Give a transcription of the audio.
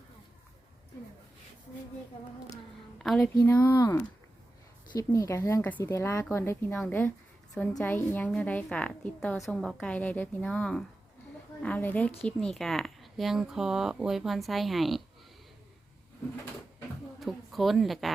เอาเลยพี่น้อง คลิปนี้กะเฮืองกับซีเดล่าก่อนเด้อพี่น้องเด้อสนใจอีหยังแนวใดกะติดต่อส่งเบาไก่ได้เด้อพี่น้อง เอาเลยเด้อคลิปนี้กะเฮืองขออวยพรใส่ให้ ทุกคนแล้วกะ